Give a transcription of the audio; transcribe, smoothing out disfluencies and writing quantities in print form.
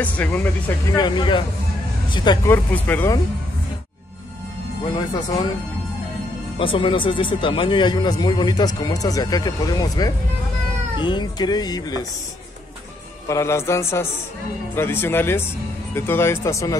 Según me dice aquí mi amiga Chita Corpus, perdón. Bueno, estas son más o menos es de este tamaño y hay unas muy bonitas como estas de acá que podemos ver. Increíbles para las danzas tradicionales de toda esta zona.